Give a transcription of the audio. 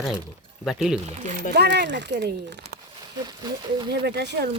বাটি লইলে। বাড়ায় না কেরে? হে বেটা।